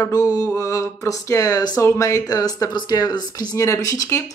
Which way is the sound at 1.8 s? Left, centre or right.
Left.